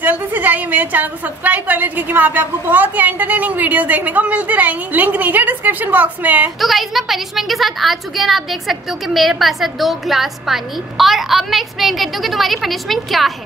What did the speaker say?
जल्दी से जाइए मेरे चैनल को सब्सक्राइब कर लीजिए, क्योंकि वहाँ पे आपको बहुत ही एंटरटेनिंग वीडियोस देखने को मिलती रहेंगी। लिंक नीचे डिस्क्रिप्शन बॉक्स में है। तो गाइज मैं पनिशमेंट के साथ आ चुकी हूँ, आप देख सकते हो कि मेरे पास है 2 ग्लास पानी। और अब मैं एक्सप्लेन करती हूँ कि तुम्हारी पनिशमेंट क्या है।